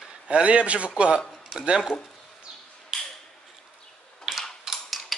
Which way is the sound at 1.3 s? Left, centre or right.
Centre.